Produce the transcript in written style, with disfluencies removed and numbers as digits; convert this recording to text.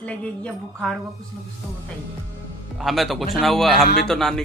लगेगी या बुखार होगा, कुछ ना कुछ तो होता ही है। हमें तो कुछ ना हुआ, हम भी तो नानी।